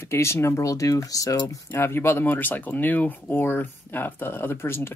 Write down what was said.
Identification number will do. So if you bought the motorcycle new, or if the other person took